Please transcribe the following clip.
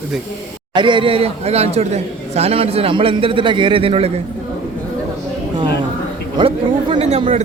ഇത് അരി അരി അരി അത് കാണിച്ചു കൊടുത്തേ, സാധനം കാണിച്ചു. നമ്മൾ എന്തെടുത്തിട്ടാ കയറിയത് ഇതിനുള്ളിലേക്ക്? ആ, നമ്മളെ പ്രൂഫ് ഉണ്ട് നമ്മളെ.